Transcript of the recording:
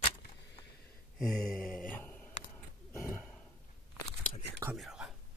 あれ、カメラが。